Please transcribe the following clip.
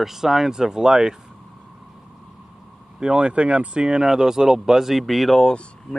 Signs of life. The only thing I'm seeing are those little buzzy beetles.